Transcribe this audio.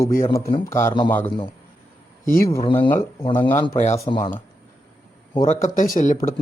രൂപീകരണത്തിനും കാരണമാകുന്നു. ഈ വ്രണങ്ങൾ ഉണങ്ങാൻ പ്രയാസമാണ്. ഉറക്കത്തെ ശല്യപ്പെടുത്തുന്ന.